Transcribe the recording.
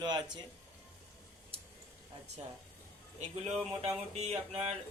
আছে। আচ্ছা, এগুলো মোটামুটি আপনার।